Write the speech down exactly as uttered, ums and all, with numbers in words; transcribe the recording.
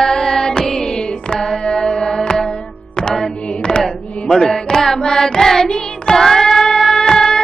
రి స ని ద ని మళ్ళీ. గ మ ద ని స.